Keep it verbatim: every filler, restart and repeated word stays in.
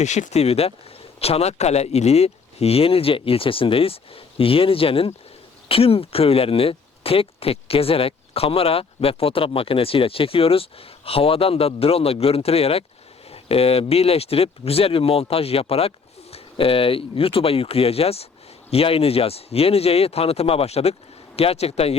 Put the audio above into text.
Keşif T V'de Çanakkale ili Yenice ilçesindeyiz. Yenice'nin tüm köylerini tek tek gezerek kamera ve fotoğraf makinesiyle çekiyoruz. Havadan da drone ile görüntüleyerek e, birleştirip güzel bir montaj yaparak e, YouTube'a yükleyeceğiz, yayınlayacağız. Yenice'yi tanıtıma başladık. Gerçekten